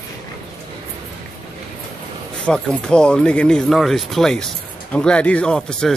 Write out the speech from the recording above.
Fucking Paul, nigga needs to know his place. I'm glad these officers.